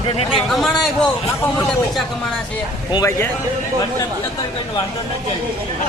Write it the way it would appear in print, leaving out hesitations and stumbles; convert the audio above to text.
અને કમાણાય બહુ લાખો મોટા પૈસા કમાણા છે. હું ભાઈ કે? વાંધો નથી.